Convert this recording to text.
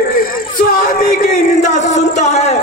स्वामी की निंदा सुनता है।